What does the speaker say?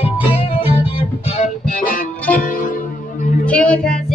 Terima kasih.